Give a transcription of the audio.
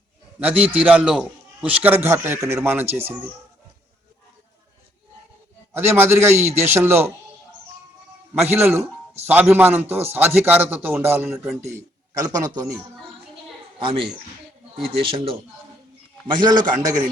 నదీ తీరాల్లో పుష్కర ఘాట్ల యొక్క నిర్మాణం చేసింది. అదే మాదిరిగా ఈ దేశంలో మహిళలు స్వాభిమానంతో, సాధికారతతో ఉండాలన్నటువంటి కల్పనతోని ఆమె ఈ దేశంలో మహిళలకు అండగా.